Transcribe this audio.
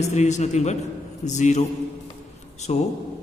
3 is nothing but 0. So